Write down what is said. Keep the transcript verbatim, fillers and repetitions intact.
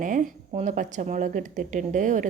മൂന്ന് പച്ചമുളക് എടുത്തിട്ടുണ്ട്. ഒരു